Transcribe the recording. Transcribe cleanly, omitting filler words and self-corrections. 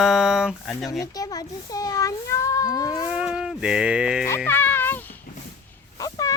안녕해. 재밌게 봐주세요. 안녕. 네. 바이바이.